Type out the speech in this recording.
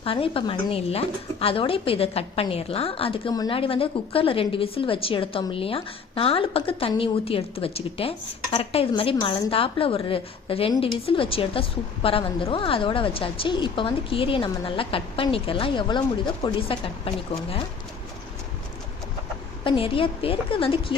பாருங்கள், இப்போ மண் இல்லை. அதோட இப்போ இதை கட் பண்ணிடலாம். அதுக்கு முன்னாடி வந்து குக்கரில் 2 விசில் வச்சு எடுத்தோம் இல்லையா, 4 பக்கம் தண்ணி ஊற்றி எடுத்து வச்சுக்கிட்டேன். கரெக்டாக இது மாதிரி மலந்தாப்பில் ஒரு 2 விசில் வச்சு எடுத்தால் சூப்பராக வந்துடும். அதோட வச்சாச்சு. இப்போ வந்து கீரையை நம்ம நல்லா கட் பண்ணிக்கலாம். எவ்வளோ முடியுதோ பொடிசாக கட் பண்ணிக்கோங்க. இப்போ நிறைய பேருக்கு வந்து கீரை